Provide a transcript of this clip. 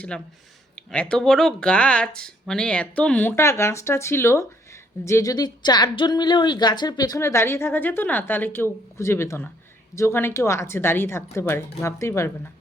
ছিলাম। এত বড় গাছ, মানে এত মোটা গাছটা ছিল যে যদি চারজন মিলে ওই গাছের পেছনে দাঁড়িয়ে থাকা যেত না, তাহলে কেউ খুঁজে পেত না যে ওখানে কেউ আছে, দাঁড়িয়ে থাকতে পারে, ভাবতেই পারবে না।